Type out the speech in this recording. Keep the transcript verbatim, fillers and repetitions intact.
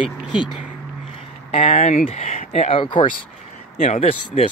Heat. And of course, you know, this, this